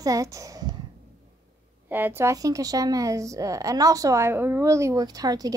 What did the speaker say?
That. So I think Hashem has, and also I really worked hard to get.